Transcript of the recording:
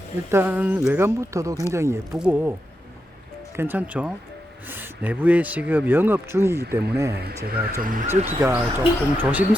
일단 외관부터도 굉장히 예쁘고 괜찮죠. 내부에 지금 영업 중이기 때문에 제가 좀 찍기가 조금.